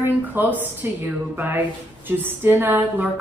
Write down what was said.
Close to You by Justyna